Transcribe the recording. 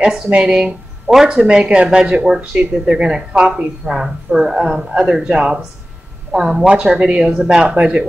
Estimating, or to make a budget worksheet that they're going to copy from for other jobs. Watch our videos about budget.